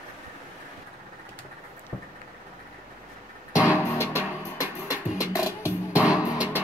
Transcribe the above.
(no speech)